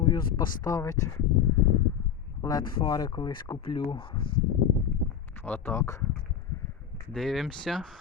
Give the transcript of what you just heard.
Поставити. LED фари колись куплю. Отак. Дивимося.